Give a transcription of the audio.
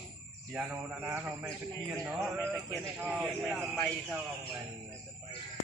ยาโนนะเนาะ แม่ตะเคียนเนาะ แม่ตะเคียนทอง แม่สบายทอง แม่สบายทอง